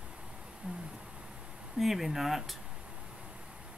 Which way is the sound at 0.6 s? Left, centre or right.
Right.